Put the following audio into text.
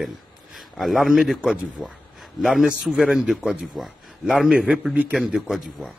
À l'armée de Côte d'Ivoire, l'armée souveraine de Côte d'Ivoire, l'armée républicaine de Côte d'Ivoire.